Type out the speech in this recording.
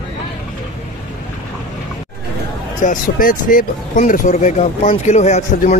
अच्छा, सफ़ेद सेब 1500 रुपये का 5 किलो है आज सब्जी मंडी।